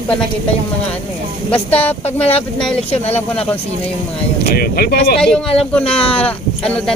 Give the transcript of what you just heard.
Pa nakita yung mga ano eh. Basta pag malapit na eleksyon, alam ko na kung sino yung mga yun. Ayun. Halimbawa, Basta yung alam ko na ano na.